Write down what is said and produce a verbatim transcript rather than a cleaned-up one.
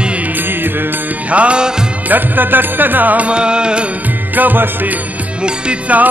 घ्या दत्त दत्त नाम गवसे मुक्तीचा.